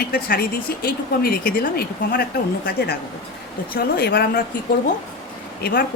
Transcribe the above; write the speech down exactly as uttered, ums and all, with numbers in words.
একটা ছাড়িয়ে দিয়েছি, এইটুকু আমি রেখে দিলাম, এইটুকু আমার একটা অন্য কাজে রাখবো। তো চলো এবার আমরা কি করব, এবার।